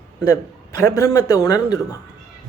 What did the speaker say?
அந்த பரபிரம்மத்தை உணர்ந்துடுவான்.